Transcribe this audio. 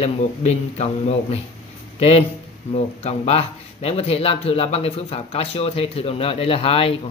Là 1 bình cộng 1 này trên 1 cộng 3. Em có thể làm thử là bằng cái phương pháp Casio thầy thử đồng nữa. Đây là 2 cộng.